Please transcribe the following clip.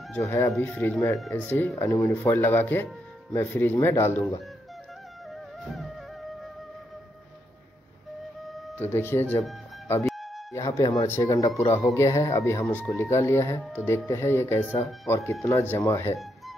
जो है अभी फ्रिज में ऐसे ही एल्यूमिनियम फॉइल लगा के मैं फ्रिज में डाल दूंगा। तो देखिए जब अभी यहाँ पे हमारा 6 घंटा पूरा हो गया है, अभी हम उसको निकाल लिया है। तो देखते हैं ये कैसा और कितना जमा है।